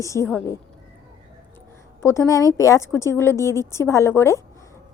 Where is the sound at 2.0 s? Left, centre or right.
Centre.